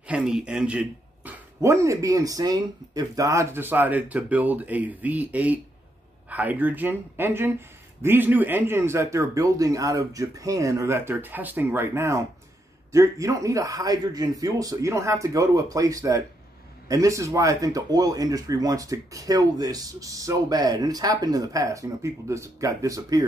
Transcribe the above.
Hemi engine. Wouldn't it be insane if Dodge decided to build a V8 hydrogen engine? These new engines that they're building out of Japan, or that they're testing right now, you don't need a hydrogen fuel cell. You don't have to go to a place that, and this is why I think the oil industry wants to kill this so bad. And it's happened in the past. You know, people just got disappeared.